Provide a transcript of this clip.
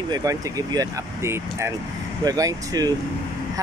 We're going to give you an update and we're going to